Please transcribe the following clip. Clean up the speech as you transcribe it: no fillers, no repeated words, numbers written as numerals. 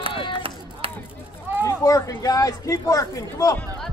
Keep working, guys. Keep working. Come on.